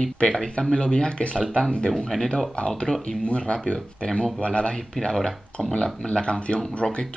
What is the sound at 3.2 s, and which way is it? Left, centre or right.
Speech, left.